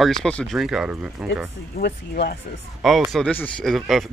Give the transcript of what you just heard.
Are you supposed to drink out of it? Okay. It's whiskey glasses. Oh, so this is